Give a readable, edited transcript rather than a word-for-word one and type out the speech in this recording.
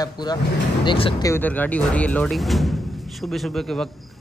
पूरा देख सकते हो, इधर गाड़ी हो रही है लोडिंग सुबह सुबह के वक्त।